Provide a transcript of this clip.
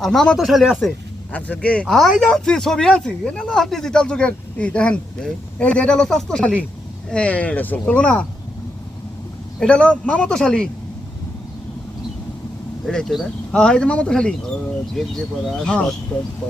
আর মামা তো শালি আছে। আনছেন কি? আই যাচ্ছি, ছবি আছি, এটা হলো ডিজিটাল যুগের ই দেখেন। এই যে এটা হলো স্বাস্থ্যশালী। এটা চলবো। চলবো না? এটা হলো মামাতো শালি। এটাই তো না? হ্যাঁ, এই যে মামাতো শালি। ও, গেঞ্জি পরা, হ্যাঁ। Short pant.